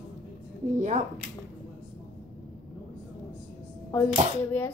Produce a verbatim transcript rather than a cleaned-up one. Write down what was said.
Yep. Are you serious?